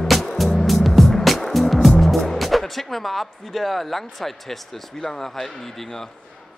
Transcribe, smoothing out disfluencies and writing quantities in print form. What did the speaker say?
Dann checken wir mal ab, wie der Langzeittest ist. Wie lange halten die Dinger?